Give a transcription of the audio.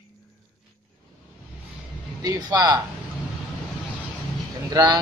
Tifa Gendrang.